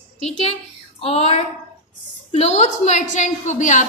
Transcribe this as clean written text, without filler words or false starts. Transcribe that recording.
ठीक है, और क्लोथ मर्चेंट को भी आप